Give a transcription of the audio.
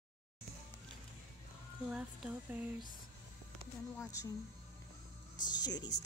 Leftovers. Done watching. It's Judy's.